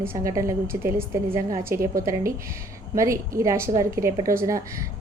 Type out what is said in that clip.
సంఘటనల గురించి తెలిస్తే నిజంగా ఆశ్చర్యపోతారండి. మరి ఈ రాశి వారికి రేపటి రోజున.